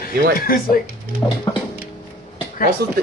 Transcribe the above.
You know what? It's like, crap. Also,